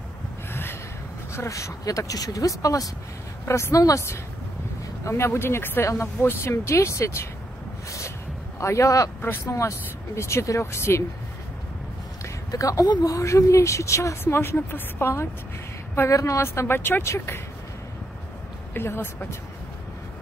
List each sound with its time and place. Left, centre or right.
0.5 s a sound: left
1.3 s speech: left
3.4 s speech: left
5.0 s speech: left
8.5 s speech: left
12.4 s speech: left
18.7 s speech: left